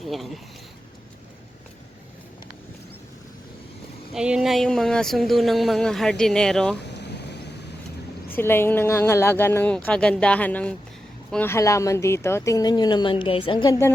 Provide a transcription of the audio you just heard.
Ayan. Ayun na yung mga sundo ng mga hardinero. Sila yung nangangalaga ng kagandahan ng mga halaman dito. Tingnan nyo naman, guys. Ang ganda.